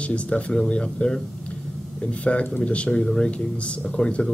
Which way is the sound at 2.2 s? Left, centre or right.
Left.